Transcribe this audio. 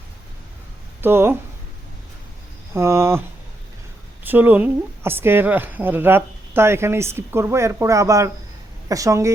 তো চলুন আজকের রাতটা এখানে স্কিপ করব, এরপরে আবার এর সঙ্গে।